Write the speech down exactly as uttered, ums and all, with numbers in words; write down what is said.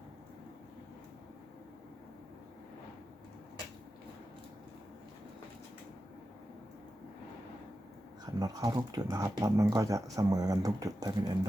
ขันน็อตเข้าทุกจุดนะครับน็อตมันก็จะเสมอกันทุกจุดถ้าเป็น